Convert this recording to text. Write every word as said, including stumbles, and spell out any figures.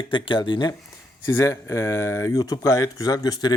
Tek tek geldiğini size e, YouTube gayet güzel gösteriyor.